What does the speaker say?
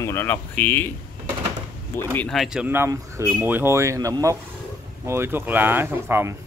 Của nó lọc khí, bụi mịn 2.5, khử mùi hôi, nấm mốc, hôi thuốc lá trong phòng.